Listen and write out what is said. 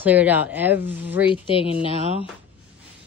Cleared out everything, and now.